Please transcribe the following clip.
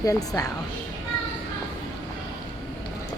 เพื่อนสาว